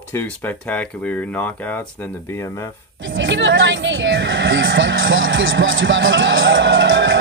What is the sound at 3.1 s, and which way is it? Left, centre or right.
Speech, right.